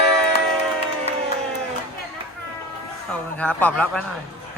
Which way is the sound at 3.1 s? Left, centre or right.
Centre.